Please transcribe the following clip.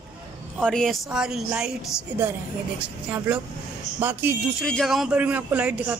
और ये सारी लाइट्स इधर हैं, ये देख सकते हैं आप लोग। बाकी दूसरी जगहों पर भी मैं आपको लाइट दिखाता।